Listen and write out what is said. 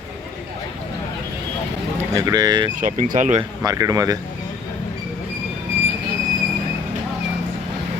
इकडे शॉपिंग चालू आहे मार्केटमध्ये.